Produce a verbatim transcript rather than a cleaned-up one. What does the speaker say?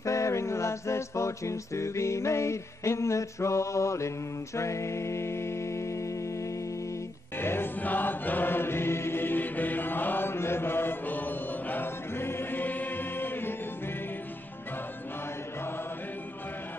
Faring lads, there's fortunes to be made in the trawling trade. It's not the leaving of Liverpool that grieves me, but my darling, when